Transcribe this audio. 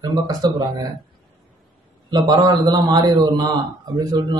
ரொம்ப கஷ்டப்படுறாங்க. இல்லை பரவாயில்ல, இதெல்லாம் மாறிடும் ஒரு நாள் அப்படின்னு சொல்லிட்டு.